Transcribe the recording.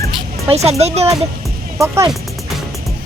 પૈસા દઈ દેવા દે, પકડ.